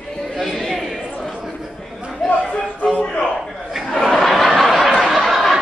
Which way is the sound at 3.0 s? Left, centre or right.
Left.